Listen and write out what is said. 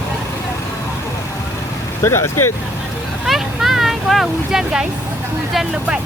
Cakap sikit. Eh, hai. Korang hujan guys. Hujan lebat.